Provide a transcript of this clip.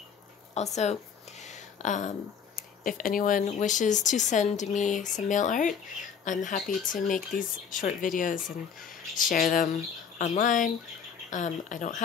Also, if anyone wishes to send me some mail art, I'm happy to make these short videos and share them online. I don't have